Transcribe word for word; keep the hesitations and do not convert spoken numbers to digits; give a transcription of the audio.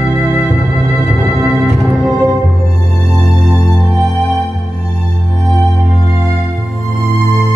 (no speech)